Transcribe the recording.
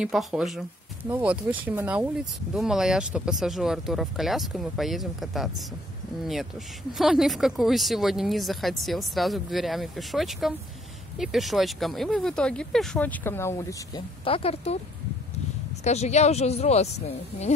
Не похоже. Ну вот, вышли мы на улицу. Думала я, что посажу Артура в коляску, и мы поедем кататься. Нет уж. Он ни в какую сегодня не захотел. Сразу к дверям и пешочком, и пешочком. И мы в итоге пешочком на уличке. Так, Артур? Скажи, я уже взрослый. Меня